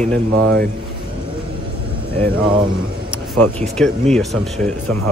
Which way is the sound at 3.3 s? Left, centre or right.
Centre.